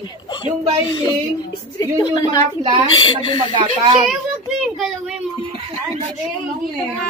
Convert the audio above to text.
Yung vining, yun yung mga plant na gumagapang. Teacher, huwag ko yung galawin mo.